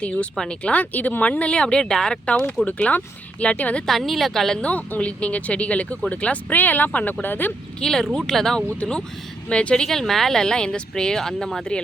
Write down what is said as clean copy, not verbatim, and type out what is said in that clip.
Use பண்ணிக்கலாம். இது மண்ணுலேயே அப்படியே டேரெக்டாகவும் கொடுக்கலாம், இல்லாட்டி வந்து தண்ணியில் கலந்தும் உங்களுக்கு நீங்கள் செடிகளுக்கு கொடுக்கலாம். ஸ்ப்ரே எல்லாம் பண்ணக்கூடாது, கீழே ரூட்டில் தான் ஊற்றணும். செடிகள் மேலெல்லாம் எந்த ஸ்ப்ரே அந்த மாதிரி.